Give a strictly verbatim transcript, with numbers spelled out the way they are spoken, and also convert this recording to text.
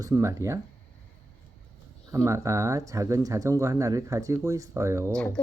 무슨 말이야? 하마가 작은 자전거 하나를 가지고 있어요. 작은.